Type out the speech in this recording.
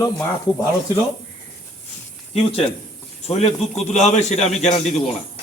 মা খুব ভালো ছিল, কি বুঝছেন? শরীরের দুধ কতটা হবে সেটা আমি গ্যারান্টি দেবো না।